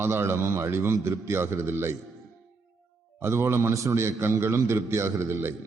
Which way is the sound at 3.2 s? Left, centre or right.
Right.